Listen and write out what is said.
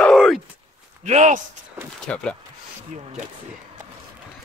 Just! Capra. Grazzi.